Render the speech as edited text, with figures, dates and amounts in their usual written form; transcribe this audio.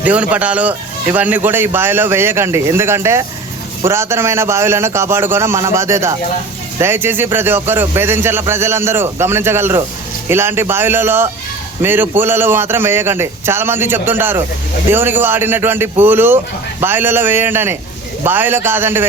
దేవుని పటాలు ఇవన్నీ కూడా ఈ బావిలో వేయకండి. ఎందుకంటే పురాతనమైన బావిలను కాపాడుకోవడం మన బాధ్యత. దయచేసి ప్రతి ఒక్కరూ బేతంచెర్ల ప్రజలందరూ గమనించగలరు. ఇలాంటి బావిలలో మీరు పూలలో మాత్రం వేయకండి. చాలామంది చెప్తుంటారు దేవునికి వాడినటువంటి పూలు బావిలలో వేయండి అని. బావిలో కాదండి.